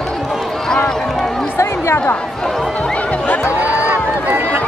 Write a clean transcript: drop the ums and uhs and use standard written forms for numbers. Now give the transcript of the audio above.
ꯃꯤꯁꯇꯔ ꯏꯟꯗꯤꯌꯥꯗꯣ꯫